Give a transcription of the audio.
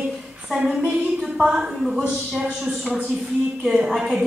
Ça ne mérite pas une recherche scientifique académique.